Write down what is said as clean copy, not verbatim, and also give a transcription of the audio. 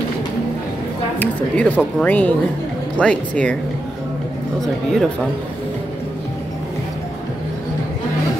Some beautiful green plates here. Those are beautiful.